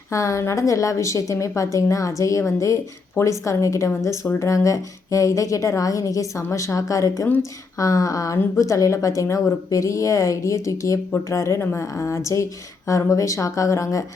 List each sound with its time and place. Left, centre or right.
0.1 s a woman's voice: left